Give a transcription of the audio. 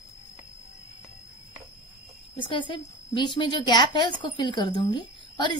इसको ऐसे बीच में जो गैप है उसको फिल कर दूंगी और।